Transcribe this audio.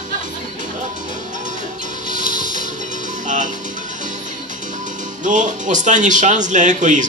Ну, останній шанс для екоїзму.